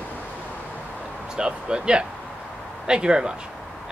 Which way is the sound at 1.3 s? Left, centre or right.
Centre.